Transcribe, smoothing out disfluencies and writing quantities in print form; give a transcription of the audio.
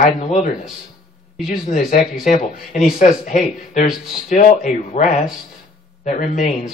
In the wilderness. He's using the exact example. And he says, hey, there's still a rest that remains.